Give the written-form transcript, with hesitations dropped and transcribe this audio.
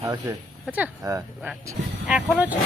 আছে। আচ্ছা। হ্যাঁ। আচ্ছা, এখন হচ্ছে।